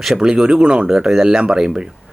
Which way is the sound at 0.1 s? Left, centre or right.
Centre.